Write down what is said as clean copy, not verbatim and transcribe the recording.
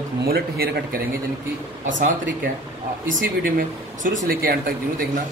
Mullet hair cut करेंगे, जिनकी आसान तरीका है। इसी वीडियो में शुरू से लेकर एंड तक जरूर देखना।